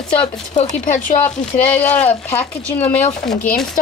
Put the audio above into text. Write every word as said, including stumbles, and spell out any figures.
What's up? It's Poke Pet Shop, and today I got a package in the mail from GameStop.